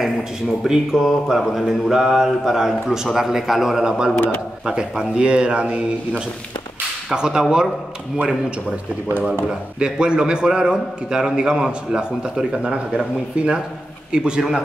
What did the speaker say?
Hay muchísimos bricos para ponerle nural, para incluso darle calor a las válvulas para que expandieran y no sé. KJ World muere mucho por este tipo de válvulas. Después lo mejoraron, quitaron, digamos, las juntas tóricas naranjas que eran muy finas y pusieron unas